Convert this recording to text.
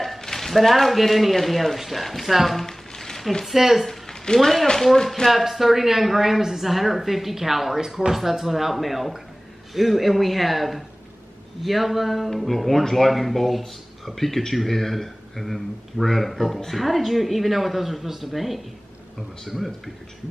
But I don't get any of the other stuff. So it says 1 1/4 cups, 39 grams is 150 calories. Of course, that's without milk. Ooh, and we have yellow. Little orange lightning bolts, a Pikachu head, and then red and purple cereal. How did you even know what those were supposed to be? I'm assuming it's Pikachu.